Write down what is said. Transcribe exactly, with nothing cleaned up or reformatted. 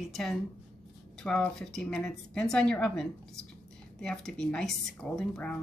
ten, twelve, fifteen minutes, depends on your oven. They have to be nice golden brown.